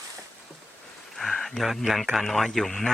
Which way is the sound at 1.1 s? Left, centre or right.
Centre.